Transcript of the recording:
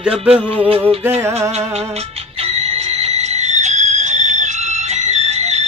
जब हो गया।